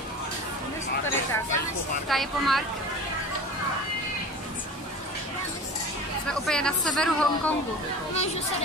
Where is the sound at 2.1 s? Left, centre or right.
Centre.